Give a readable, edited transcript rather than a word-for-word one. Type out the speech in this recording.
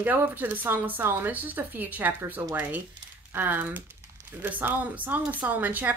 Go over to the Song of Solomon. It's just a few chapters away. The Song of Solomon, chapter